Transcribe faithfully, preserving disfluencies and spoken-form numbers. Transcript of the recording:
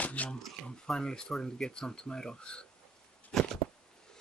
And I'm, I'm finally starting to get some tomatoes.